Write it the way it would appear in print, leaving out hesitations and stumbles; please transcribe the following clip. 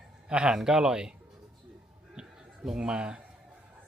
อาหารก็อร่อย ลงมา